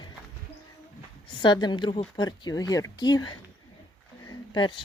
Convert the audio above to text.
Садимо другу партію огірків. Перша.